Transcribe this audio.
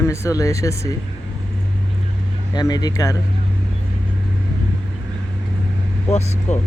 আমি চলে এসেছি আমেরিকার কস্কো।